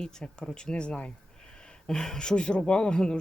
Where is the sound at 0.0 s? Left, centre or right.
Centre.